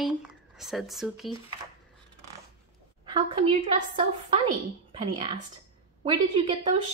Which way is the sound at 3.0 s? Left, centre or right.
Centre.